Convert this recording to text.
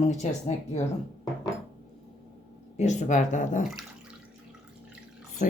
İçerisine ekliyorum. Bir su bardağı da.